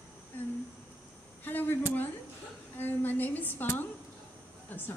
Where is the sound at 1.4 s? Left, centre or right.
Left.